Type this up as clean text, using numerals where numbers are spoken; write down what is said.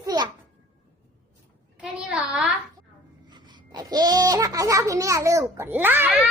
เสีย แค่นี้เหรอ โอเค ถ้าใครชอบคลิปนี้อย่าลืมกดไลค์